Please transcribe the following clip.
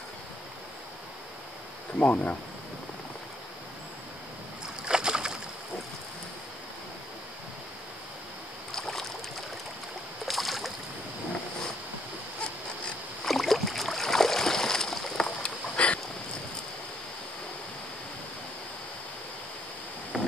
Come on now.